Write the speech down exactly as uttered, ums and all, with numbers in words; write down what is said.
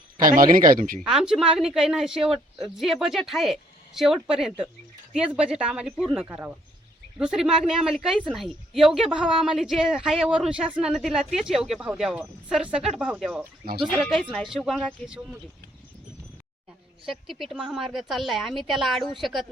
काय मागणी काय तुमची? आमची मागणी काही नाही, शेवट जे बजेट आहे शेवटपर्यंत तेच बजेट आम्हाला पूर्ण करावं. दुसरी मागणी आम्हाला काहीच नाही. योग्य भाव आम्हाला जे आहे वरून शासनानं दिला तेच योग्य भाव द्यावं, सरसकट भाव द्यावं, नाव सांगा. दुसरं काहीच नाही. शिवगंगा केशव मुली. शक्तीपीठ महामार्ग चाललाय, आम्ही त्याला अडवू शकत.